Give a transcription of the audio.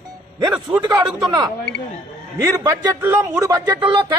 నేను సూటిగా అడుగుతున్నా, మీరు బడ్జెట్లో 3 బడ్జెట్లలో.